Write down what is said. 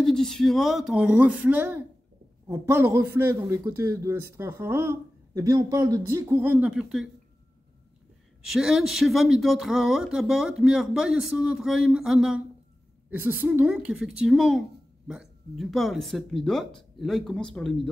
Dit 10 sphirot, en reflet, en pas le reflet dans les côtés de la Sitra Achara, eh bien on parle de 10 couronnes d'impureté. She'en sheva midot raot abaot mi'arba yesodot raim ana. Et ce sont donc effectivement, d'une part les 7 midot, et là il commence par les midot.